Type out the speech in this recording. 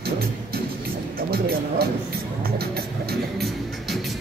Bueno, aquí estamos entre ganadores.